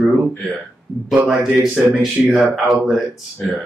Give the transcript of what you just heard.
Yeah. But like Dave said, make sure you have outlets. Yeah.